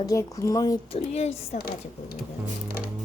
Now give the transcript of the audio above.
여기에 구멍이 뚫려 있어가지고 그래요.